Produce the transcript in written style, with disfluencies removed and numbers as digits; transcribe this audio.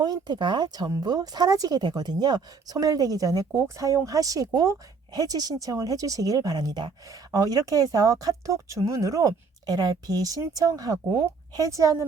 포인트가 전부 사라지게 되거든요. 소멸되기 전에 꼭 사용하시고 해지 신청을 해주시길 바랍니다. 이렇게 해서 카톡 주문으로 LRP 신청하고 해지하는